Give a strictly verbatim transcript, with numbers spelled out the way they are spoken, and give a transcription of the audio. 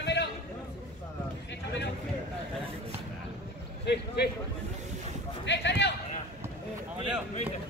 Sí, sí.